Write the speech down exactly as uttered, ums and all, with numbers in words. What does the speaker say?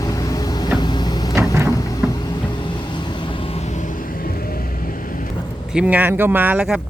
ทีมงานก็มาแล้วครับ